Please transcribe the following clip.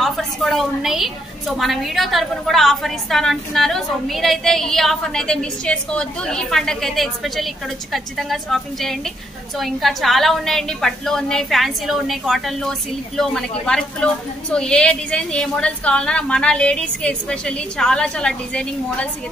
Offers కూడా ఉన్నాయి. So మన వీడియో తరపున కూడా ఆఫర్ ఇస్తానంటున్నారు. సో మీరైతే ఈ ఆఫర్ అయితే మిస్ చేసుకోవద్దు. ఈ పండగ అయితే ఎస్పెషల్లీ ఇక్కడ వచ్చి ఖచ్చితంగా షాపింగ్ చేయండి. సో ఇంకా చాలా ఉన్నాయండి, పట్టులో ఉన్నాయి, ఫ్యాన్సీలో ఉన్నాయి, కాటన్ లో, సిల్క్ లో, మనకి వర్క్ లో. సో ఏ డిజైన్ ఏ మోడల్స్ కావాలన్నా మన లేడీస్ కి ఎస్పెషల్లీ చాలా చాలా డిజైనింగ్ మోడల్స్.